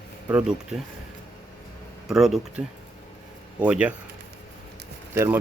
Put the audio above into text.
Продукти. Продукти. Одяг.